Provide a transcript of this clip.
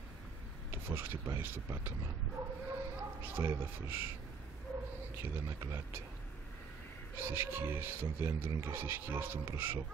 Το φως χτυπάει στο πάτωμα, στο έδαφος και αντανακλάται στις σκιές των δέντρων και στις σκιές των προσώπων.